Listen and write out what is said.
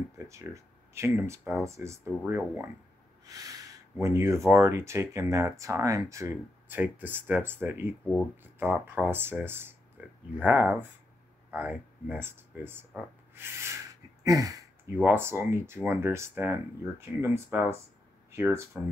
That your kingdom spouse is the real one. When you have already taken that time to take the steps that equaled the thought process that you have, I messed this up. You also need to understand your kingdom spouse hears from